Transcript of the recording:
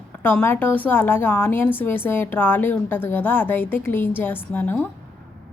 Tomatoes అలాగే onions వేసే trolley ఉంటుంది కదా, అదైతే క్లీన్ చేస్తున్నాను.